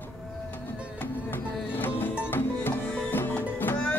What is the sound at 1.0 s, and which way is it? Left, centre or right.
Music, left.